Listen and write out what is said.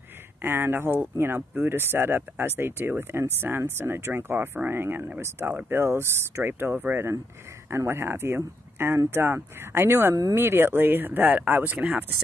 And a whole, Buddha setup as they do with incense and a drink offering, and there was dollar bills draped over it and what have you. And I knew immediately that I was going to have to